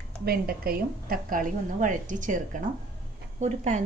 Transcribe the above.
വെണ്ടക്കയും തക്കാളിയും ഒന്ന് വഴറ്റി ചേർക്കണം. ഒരു പാൻ.